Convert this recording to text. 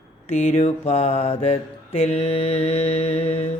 തിരുപാദത്തിൽ.